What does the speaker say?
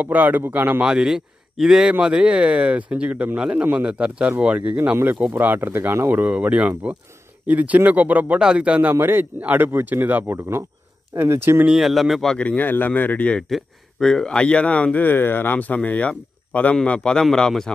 கொப்பரை அடுப்புக்கான மாதிரி இதே மாதிரி செஞ்சுக்கிட்டோம்னாலே நம்ம அந்த தற்சார்பு வாழ்க்கைக்கு நம்மளே கொப்பரை ஆட்டுறதுக்கான ஒரு வடிவமைப்பு. இது சின்ன கொப்பரை போட்டால் அதுக்கு தகுந்த மாதிரி அடுப்பு சின்னதாக போட்டுக்கணும். இந்த சிமினி எல்லாமே பார்க்குறீங்க, எல்லாமே ரெடி ஆகிட்டு. இப்போ ஐயா தான் வந்து ராமசாமி ஐயா, பதம் ராமசாமி.